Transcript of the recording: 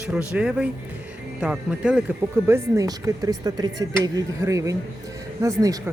Рожевий. Так, метелики поки без знижки 339 гривень. На знижках.